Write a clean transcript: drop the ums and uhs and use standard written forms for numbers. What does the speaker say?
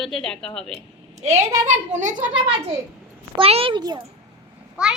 দেখা হবে। এই দাদা, 5:45 বাজে। পরে ভিডিও।